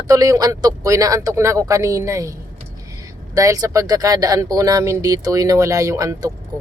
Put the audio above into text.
Tuloy yung antok ko, inaantok na ako kanina eh. Dahil sa pagkakadaan po namin dito, ay nawala yung antok ko.